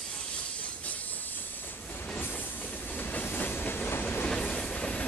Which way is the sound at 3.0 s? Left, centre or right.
Left.